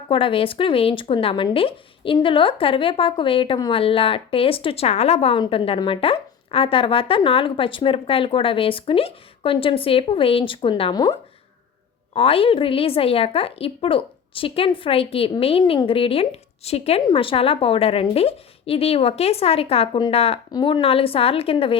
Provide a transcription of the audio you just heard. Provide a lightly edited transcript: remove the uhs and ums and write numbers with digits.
కూడా వేసుకుని వేయించుకుందామండి. ఇందులో కరివేపాకు వేయటం వల్ల టేస్ట్ చాలా బాగుంటుందన్నమాట. ఆ తర్వాత 4 పచ్చిమిరపకాయలు కూడా వేసుకుని కొంచెం సేపు వేయించుకుందాము. ఆయిల్ రిలీజ్ అయ్యాక ఇప్పుడు చికెన్ ఫ్రైకి main ingredient chicken masala powder అండి. ఇది ఒకేసారి కాకుండా 3-4 సార్లు కింద.